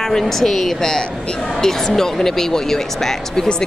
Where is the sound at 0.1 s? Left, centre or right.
Centre.